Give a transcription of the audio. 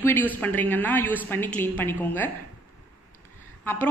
Liquid use பண்ணுறீங்கன்னா use பண்ணி clean பண்ணிக்கோங்க. அப்புறம்.